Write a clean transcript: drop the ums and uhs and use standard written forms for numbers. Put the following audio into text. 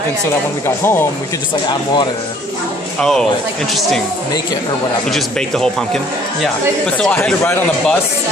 And so that when we got home, we could just like add water. Oh, interesting. Make it or whatever. You just bake the whole pumpkin? Yeah. But so I had to ride on the bus.